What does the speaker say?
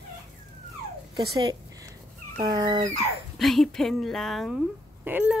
Kasi, pag playpen lang. Hello!